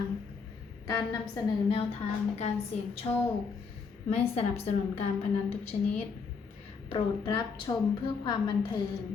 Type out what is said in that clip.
การนำเสนอแนวทางในการเสี่ยงโชค ไม่สนับสนุนการพนันทุกชนิด โปรดรับชมเพื่อความบันเทิง